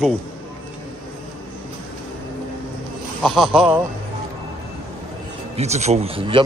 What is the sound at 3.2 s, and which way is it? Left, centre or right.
Speech, centre.